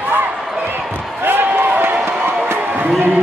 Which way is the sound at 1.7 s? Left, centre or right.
Right.